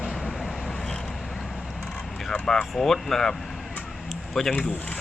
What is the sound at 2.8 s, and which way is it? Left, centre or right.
Speech, centre.